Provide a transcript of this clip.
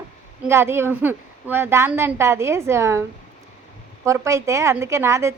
ఇంకా అది దాందంట, అది పొరపైతే అందుకే నాదే.